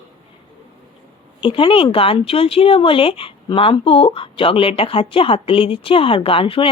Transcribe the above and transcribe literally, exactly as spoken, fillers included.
এখানে গান চলছিল বলে মাম্পু চকলেটটা খাচ্ছে, হাততালি দিচ্ছে আর গান শুনে।